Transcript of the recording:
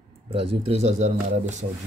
Brasil 3-0 na Arábia Saudita.